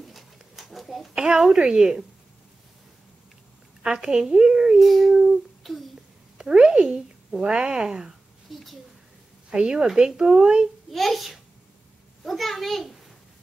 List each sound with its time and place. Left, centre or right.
0.0 s a sound: centre
1.1 s speech: right
3.8 s speech: centre
4.7 s a child's voice: centre
5.1 s speech: centre
5.6 s a child's voice: centre
6.3 s speech: right
8.5 s a child's voice: centre
9.5 s speech: right
10.9 s a child's voice: centre